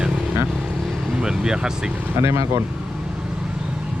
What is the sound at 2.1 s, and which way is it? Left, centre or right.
Speech, right.